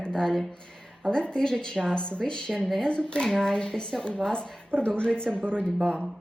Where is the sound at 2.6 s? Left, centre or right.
Centre.